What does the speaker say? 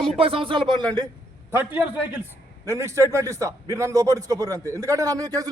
30 సంవత్సరాల బండ్లు అండి, 30 ఇయర్స్ వెహికల్స్. నేను మీకు స్టేట్మెంట్ ఇస్తా, మీరు నన్ను లోపల తీసుకోపోరు అంతే. ఎందుకంటే నా మీద కేసులు.